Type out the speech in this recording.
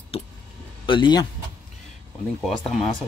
Ali, ó. Quando encosta a massa.